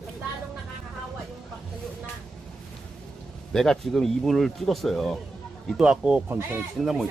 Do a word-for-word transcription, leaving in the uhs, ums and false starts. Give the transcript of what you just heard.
Lalong nakakahawa yung pagtuyo na. 내가 지금 이분을 찍었어요. Ito ako content, tingnan mo.